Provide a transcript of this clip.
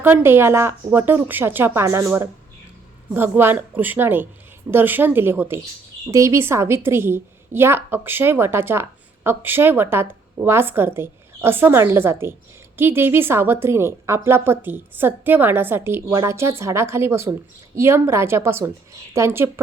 मार्कंडेयाला वटवृक्षाच्या पानांवर भगवान कृष्णाने दर्शन दिले होते. देवी सावित्रीही या अक्षयवटात वास करते. असं मानलं जाते की देवी सावित्रीने आपला पती सत्यवानासाठी वडाच्या झाडाखाली बसून यमराजापासून त्यांचे.